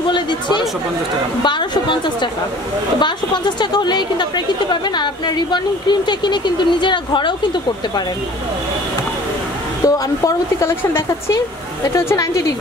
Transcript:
বলে দিচ্ছি 1250 টাকা। 1250 টাকা। তো 1250 টাকা হলেই কিন্তু আপনারা কিনতে পারবেন। আর আপনার রিবন্ডিং ক্রিমটা কিনে কিন্তু নিজেরা ঘরেও কিন্তু করতে পারেন। তো আমি পরবর্তী কালেকশন দেখাচ্ছি। এটা হচ্ছে 90 ডিগ্রি।